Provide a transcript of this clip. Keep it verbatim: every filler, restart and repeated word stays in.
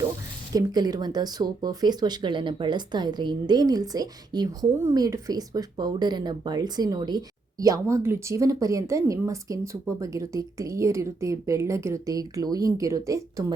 Chemical ಇರುವಂಥ soap, face ವಾಶ್ಗಳನ್ನು ಬಳಸ್ತಾ ಇದ್ದರೆ ಇಂದೇ ನಿಲ್ಲಿಸಿ. ಈ home made face wash ಪೌಡರನ್ನು ಬಳಸಿ ನೋಡಿ. ಯಾವಾಗಲೂ ಜೀವನ ಪರ್ಯಂತ ನಿಮ್ಮ ಸ್ಕಿನ್ ಸೂಪರ್ಬಾಗಿರುತ್ತೆ, ಕ್ಲಿಯರ್ ಇರುತ್ತೆ, ಬೆಳ್ಳಗಿರುತ್ತೆ, ಗ್ಲೋಯಿಂಗ್ ಇರುತ್ತೆ ತುಂಬ.